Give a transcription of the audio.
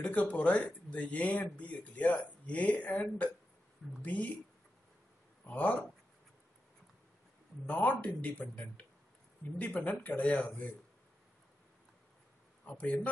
எடுக்க போகிற இந்த A and B இருக்கு இல்லையா, A and B are not independent, independent கிடையாது. அப்போ என்ன?